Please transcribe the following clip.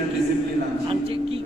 Discipline lang. Ancheki.